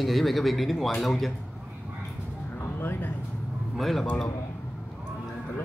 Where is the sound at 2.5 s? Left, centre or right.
Left.